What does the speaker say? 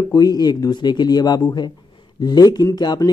कोई एक दूसरे के लिए बाबू है। लेकिन क्या आपने